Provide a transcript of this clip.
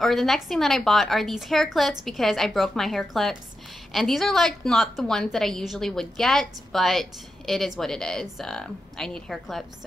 Or the next thing that I bought are these hair clips because I broke my hair clips. And these are like not the ones that I usually would get, but it is what it is. I need hair clips.